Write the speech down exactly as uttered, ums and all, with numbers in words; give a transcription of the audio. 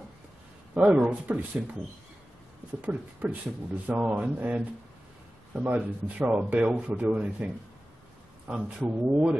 But overall, it's a pretty simple, it's a pretty pretty simple design, and the motor didn't throw a belt or do anything untoward.